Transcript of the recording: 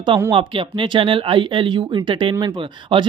हूं आपके अपने channel ILU entertainment पर। और।